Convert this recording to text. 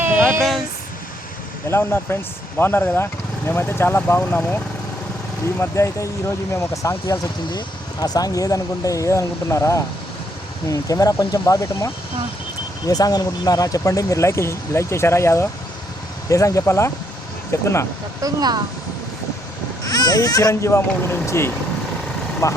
Hi friends, ఎలా ఉన్నారు friends? బాగున్నారు కదా? మేమైతే చాలా బాగున్నాము. ఈ మధ్య అయితే ఈరోజు మేము ఒక సాంగ్ తీయాల్సి వచ్చింది. ఆ సాంగ్ ఏదనుకుంటున్నారా? కెమెరా కొంచెం బాగా పెట్టమ్మా. ఏ సాంగ్ అనుకుంటున్నారా చెప్పండి. మీరు లైక్ చేశారా? యాదో ఏ సాంగ్ చెప్పాలా? చెప్తున్నా. చెప్పింగా. జై చిరంజీవ మూవీ నుంచి.